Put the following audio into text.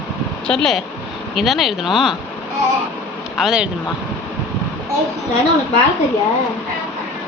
சொல்லு, நீ தானே எழுதணும், அவ தான் எழுதணுமா? நானும் உனக்கு வேலைக்காரியா?